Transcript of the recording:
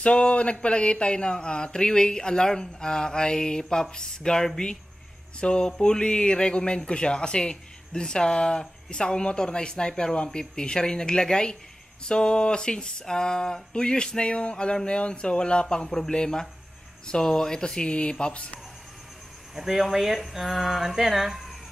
So, nagpalagay tayo ng three-way alarm kay Pops Garby. So, fully recommend ko siya kasi dun sa isa kong motor na Sniper 150, siya rin naglagay. So, since 2 years na yung alarm na yon, so wala pang problema. So, ito si Pops. Ito yung may antenna.